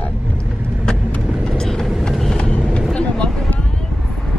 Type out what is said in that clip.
Summer Walker vibes.